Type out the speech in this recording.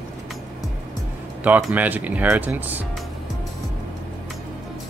Dark Magic Inheritance.